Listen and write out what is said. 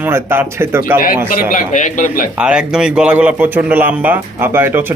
মনে হয় তার চাইতেও কালো। একবারে ব্ল্যাক ভাই, একবারে ব্ল্যাক। আর একদমই গলা গলা প্রচন্ড লম্বা। আপনার এটা হচ্ছে।